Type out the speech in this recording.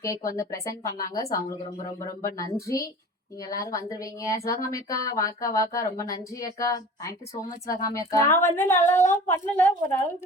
Cake வந்து present பண்ணாங்க. So அவங்களுக்கு ரொம்ப ரொம்ப ரொம்ப நன்றி. நீங்க எல்லாரும் வந்துருவீங்க. சிவகாமி அக்கா வாக்கா வாக்கா, ரொம்ப நன்றி அக்கா. Thank you so much Sivakami அக்கா. நான் வந்து நல்லாலாம் பண்ணல, ஓரளவுக்கு.